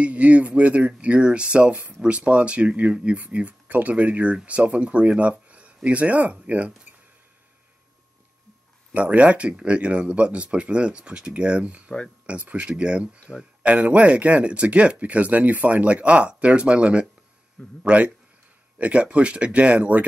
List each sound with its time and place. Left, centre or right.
0.0 s speech: right
8.9 s speech: right